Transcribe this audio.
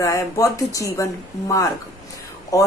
रहा है बौद्ध जीवन मार्ग। और।